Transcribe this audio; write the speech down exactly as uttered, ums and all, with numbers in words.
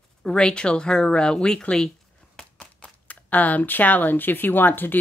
Rachel her uh, weekly um, challenge if you want to do.